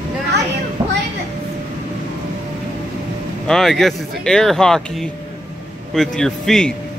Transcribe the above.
How do you play this? I guess it's air hockey with your feet.